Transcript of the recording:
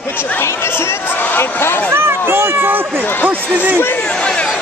Put your feet in his hips and pass. Guards open. Push the knee.